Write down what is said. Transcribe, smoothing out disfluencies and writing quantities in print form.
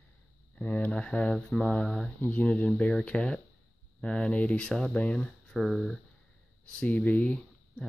And I have my Uniden Bearcat 980 sideband for CB.